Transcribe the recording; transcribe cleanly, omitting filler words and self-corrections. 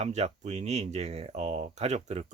남작 부인이 이제 가족들을.